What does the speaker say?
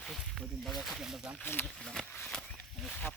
ওই দিন বাজার থেকে আমরা জাম কিনে গেছিলাম।